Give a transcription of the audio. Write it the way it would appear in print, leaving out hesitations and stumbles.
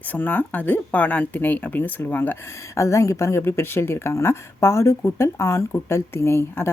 சொன்னால் அது பாடான் திணை அப்படின்னு சொல்லுவாங்க. அதுதான் இங்கே பாருங்கள் எப்படி பிரிச்சு எழுதியிருக்காங்கன்னா, பாடு கூட்டல் ஆண் கூட்டல் திணை.